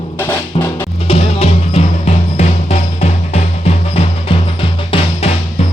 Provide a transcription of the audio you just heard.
(no speech)